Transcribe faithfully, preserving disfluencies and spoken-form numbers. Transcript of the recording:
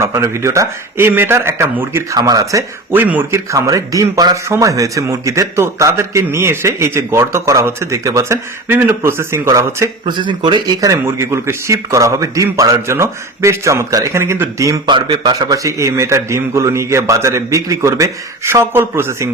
আপনারা ভিডিওটা। এই মেয়েটার একটা মুরগির খামার আছে, ওই মুরগির খামারে ডিম পাড়ার সময় হয়েছে মুরগিদের, তো তাদেরকে নিয়ে এসে এই যে গর্ত করা হচ্ছে দেখতে পাচ্ছেন, বিভিন্ন প্রসেসিং করা হচ্ছে। প্রসেসিং করে এখানে মুরগিগুলোকে শিফট করা হবে ডিম পাড়ার জন্য। বেশ চমৎকার, এখানে কিন্তু ডিম পাড়বে, পাশাপাশি এই মেয়েটা ডিমগুলো নিয়ে গিয়ে বাজারে বিক্রি করবে, সকল প্রসেসিং।